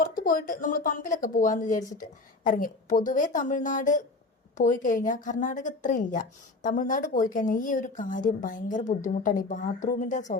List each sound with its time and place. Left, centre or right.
0.0 s a woman's voice: left